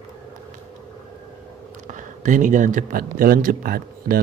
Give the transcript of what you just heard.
Teknik jalan cepat. Jalan cepat.